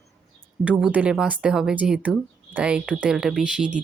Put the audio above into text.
ডুবো তেলে ভাজতে হবে যেহেতু, তাই একটু তেলটা বেশি দিতে।